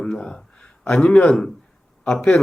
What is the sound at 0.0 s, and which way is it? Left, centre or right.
A man's voice, centre.